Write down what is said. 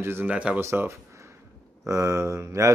And that type of stuff. Yeah.